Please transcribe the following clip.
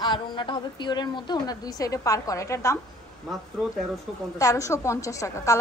আর ওড়নাটা হবে পিওরের মধ্যে, ওড়নার দুই সাইডে পার করা। এটার দাম মাত্র 1350 টাকা। 1350 টাকা।